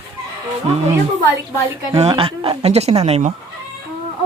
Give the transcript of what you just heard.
Oo nga, kuya, pabalik-balik ka na dito. Andiyan si nanay mo? Ah,